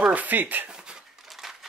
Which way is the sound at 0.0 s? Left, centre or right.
Right.